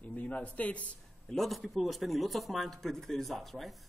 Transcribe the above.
In the United States, a lot of people were spending lots of money to predict the results, right?